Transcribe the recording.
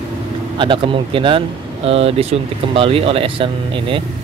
Ada kemungkinan disuntik kembali oleh esen ini.